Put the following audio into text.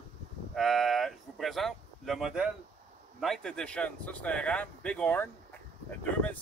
Je vous présente le modèle Night Edition. Ça, c'est un Ram Bighorn.